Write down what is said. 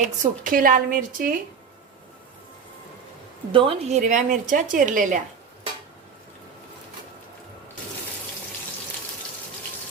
एक सुखी लाल मिरची, 2 हिरव्या मिरच्या चिरलेल्या.